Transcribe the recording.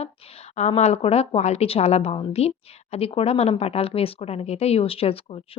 ఆ మాల కూడా క్వాలిటీ చాలా బాగుంది. అది కూడా మనం పటాలకు వేసుకోవడానికి అయితే యూజ్ చేసుకోవచ్చు.